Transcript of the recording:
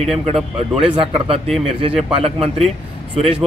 कडे डोळे झाक करतात ते मिरजेचे पालकमंत्री सुरेश.